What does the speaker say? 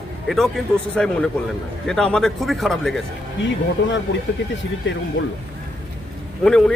এটাও কিন্তু ওসি সাহেব মনে করলেন না, যেটা আমাদের খুবই খারাপ লেগেছে। কি ঘটনার পরিপ্রেক্ষিতে সিভিকটা এরকম বললো? উনি।